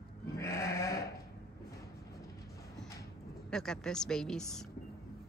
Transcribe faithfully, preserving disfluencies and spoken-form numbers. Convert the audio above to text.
Look at those babies.